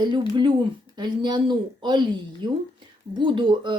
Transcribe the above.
Люблю льняну олію. Буду